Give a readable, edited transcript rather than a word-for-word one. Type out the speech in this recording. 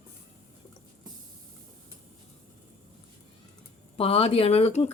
பாதி அனலுக்கும்.